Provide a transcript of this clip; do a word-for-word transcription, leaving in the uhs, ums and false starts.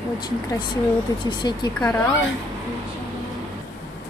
Очень красивые вот эти всякие кораллы.